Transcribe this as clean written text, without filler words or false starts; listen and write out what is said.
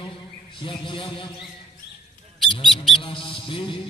Siap-siap dari kelas B.